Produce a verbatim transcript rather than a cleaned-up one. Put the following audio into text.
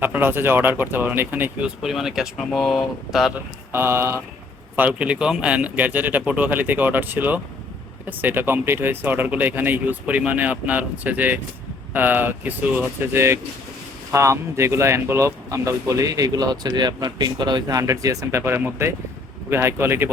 আপনারা হচ্ছে যে অর্ডার করতে পারবেন। এখানে হিউজ পরিমাণে ক্যাশ মেমো তার ফারুক telecom and gadget, এটা পটুয়াখালী থেকে অর্ডার ছিল, ঠিক আছে, এটা কমপ্লিট হয়েছে অর্ডারগুলো। এখানে হিউজ পরিমাণে আপনার হচ্ছে যে কিছু হচ্ছে যে খাম, যেগুলো এনভেলপ আমরা বলি, এইগুলো হচ্ছে যে আপনার প্রিন্ট করা হয়েছে হান্ড্রেড জিএসএম পেপারের মধ্যে, খুবই হাই কোয়ালিটি।